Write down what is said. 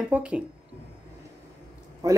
Um pouquinho. Olha.